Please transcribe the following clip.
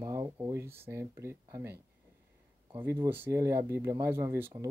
Mal, hoje e sempre. Amém. Convido você a ler a Bíblia mais uma vez conosco.